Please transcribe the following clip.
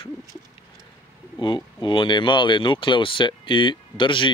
U one male nukleuse i drži.